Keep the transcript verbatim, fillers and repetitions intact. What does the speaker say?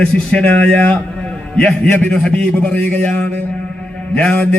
ശിഷ്യനായ യഹ്യ ബിൻ ഹബീബ് പറയുകയാണ്, ഞാൻ.